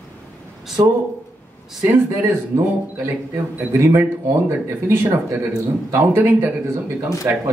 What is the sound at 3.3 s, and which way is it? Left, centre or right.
A man's voice, right.